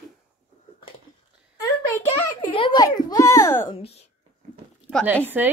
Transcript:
Oh my god, they're like worms. But let's see.